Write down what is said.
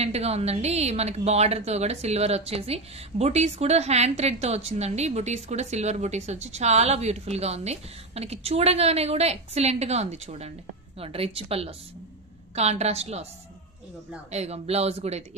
గా ఉందండి. మనకి బార్డర్ తో కూడా సిల్వర్ వచ్చేసి బుటీస్ కూడా హ్యాండ్ థ్రెడ్ తో వచ్చిందండి. బుటీస్ కూడా సిల్వర్ బుటీస్ వచ్చి చాలా బ్యూటిఫుల్ గా ఉంది. మనకి చూడగానే కూడా ఎక్సలెంట్ గా ఉంది చూడండి. రిచ్ పళ్ళు వస్తుంది, కాంట్రాస్ట్ లో వస్తుంది. ఇగో బ్లౌజ్. ఇదిగో బ్లౌజ్ కూడా అయితే.